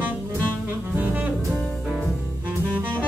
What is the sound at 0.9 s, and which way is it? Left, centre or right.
Saxophone, right.